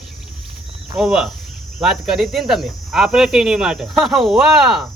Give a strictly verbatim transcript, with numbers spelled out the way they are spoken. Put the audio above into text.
ઓવા, વાત કરી હતી ને તમે? આપણે ટીની માટે. હા, ઓવા.